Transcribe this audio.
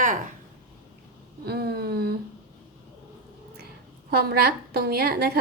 ความรักตรงนี้นะคะ